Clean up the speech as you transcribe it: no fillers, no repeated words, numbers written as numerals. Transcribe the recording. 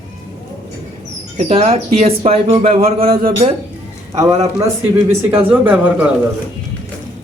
এটা টিএস পাইপেও ব্যবহার করা যাবে, আবার আপনার সিপিভিসি কাজেও ব্যবহার করা যাবে।